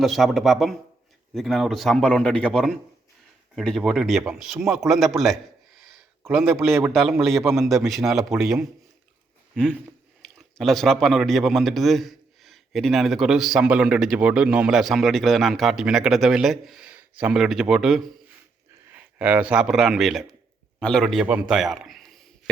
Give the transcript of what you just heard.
சாப்பிட்டு பார்ப்போம். இதுக்கு நான் ஒரு சம்பல் ஒன்று அடிக்க போகிறேன். இடித்து போட்டு இடியப்பம். சும்மா குழந்தை பிள்ளையை விட்டாலும் இடியப்பம் இந்த மிஷினால் புளியும். நல்லா சிறப்பான ஒரு இடியப்பம் வந்துட்டுது. இனி நான் இதுக்கு ஒரு சம்பல் ஒன்று அடித்து போட்டு, நார்மலாக சம்பல் அடிக்கிறத நான் காட்டி மினக்கெட தேவையில்லை. சம்பல் அடித்து போட்டு சாப்பிட்றான் வேலை. நல்ல ஒரு இடியப்பம் தயார்.